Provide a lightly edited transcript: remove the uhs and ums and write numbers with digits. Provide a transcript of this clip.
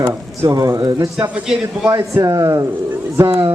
Цього. Значить, ця подія відбувається за.